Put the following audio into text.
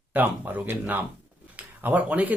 Term বা রোগের নাম। আবার অনেকে